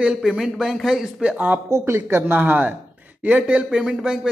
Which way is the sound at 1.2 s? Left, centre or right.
Right.